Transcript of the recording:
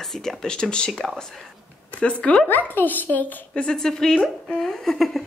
Das sieht ja bestimmt schick aus. Ist das gut? Wirklich schick. Bist du zufrieden? Mhm.